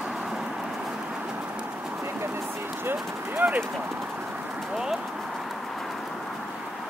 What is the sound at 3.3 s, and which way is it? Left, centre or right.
Clip-clop, right.